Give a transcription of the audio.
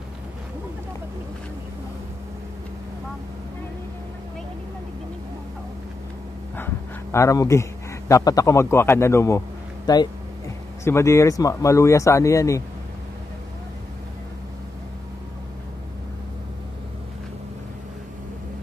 Ara mo, dapat ako magkuha ka na mo. Tay, si Madiris maluya sa ano yan eh.